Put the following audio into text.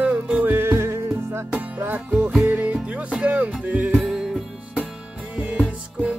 Framboesa pra correr entre os canteiros e esconder.